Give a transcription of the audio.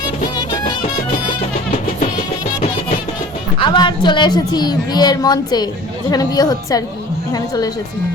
আবার চলে এসেছি বিয়ের মঞ্চে, যেখানে বিয়ে হচ্ছে আর কি, এখানে চলে এসেছি।